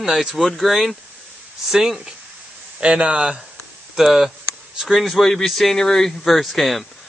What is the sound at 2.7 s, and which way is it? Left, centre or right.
Speech, right.